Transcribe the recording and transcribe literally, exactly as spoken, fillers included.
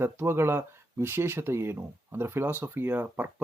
ತತ್ವಗಳ ವಿಶೇಷತೆ ಏನು ಅಂದರೆ ಫಿಲಾಸಫಿಯ ಪರ್ಪಸ್.